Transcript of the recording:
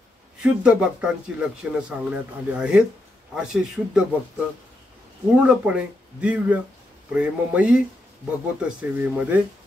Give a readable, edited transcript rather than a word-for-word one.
शुद्ध भक्तांची लक्षणं सांगण्यात आली आहेत. असे शुद्ध भक्त पूर्णपणे दिव्य प्रेममयी भगवत सेवेमध्ये.